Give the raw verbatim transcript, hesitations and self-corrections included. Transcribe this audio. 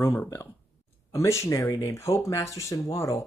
Rumor mill. A missionary named Hope Masterson Waddell.